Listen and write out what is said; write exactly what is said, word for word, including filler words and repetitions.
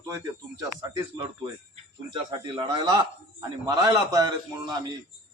ते तुमच्यासाठीच लढतोय, तुमच्यासाठी लढायला आणि मरायला तयार आहेत म्हणून आम्ही.